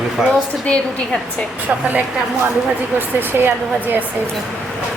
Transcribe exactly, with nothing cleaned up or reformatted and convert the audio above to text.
Roast দিয়ে রুটি খাচ্ছে। সকালে একটা আম্মু আলু ভাজি করছে, সেই আলু ভাজি আছে এই যে।